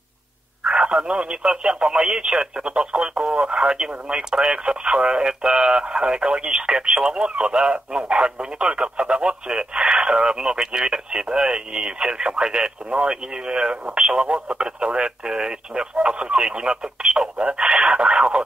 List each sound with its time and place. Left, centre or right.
0.7 s speech: right